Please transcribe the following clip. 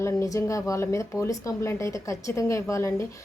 నిజంగా వాళ్ళ మీద పోలీస్ కంప్లైంట్ అయితే ఖచ్చితంగా ఇవ్వాలండి.